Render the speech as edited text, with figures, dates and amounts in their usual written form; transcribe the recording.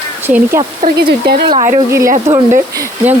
പക്ഷെ എനിക്ക് അത്രയ്ക്ക് ചുറ്റാനുള്ള ആരോഗ്യം ഇല്ലാത്തതുകൊണ്ട് ഞാൻ.